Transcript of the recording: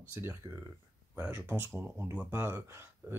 C'est-à-dire que voilà, je pense qu'on ne doit pas